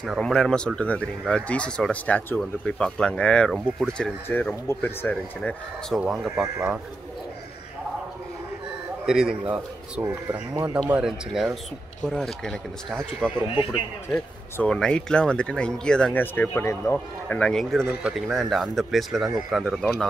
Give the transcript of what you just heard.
நான் ரொம்ப நேரமாக சொல்லிட்டு இருந்தேன் தெரியுங்களா, ஜீசஸோட ஸ்டாச்சு வந்து போய் பார்க்கலாங்க. ரொம்ப பிடிச்சிருந்துச்சு, ரொம்ப பெருசாக இருந்துச்சுன்னு. ஸோ வாங்க பார்க்கலாம். தெரியுதுங்களா? ஸோ பிரம்மாண்டமாக இருந்துச்சுங்க, சூப்பராக இருக்குது. எனக்கு இந்த ஸ்டாச்சு பார்க்க ரொம்ப பிடிச்சிருந்துச்சு. ஸோ நைட்லாம் வந்துட்டு நான் இங்கேயே தாங்க ஸ்டே பண்ணியிருந்தோம். அண்ட் நாங்கள் எங்கே இருந்தோம்னு பார்த்தீங்கன்னா, அண்ட் அந்த பிளேஸில் தாங்க உட்காந்துருந்தோம். நான்.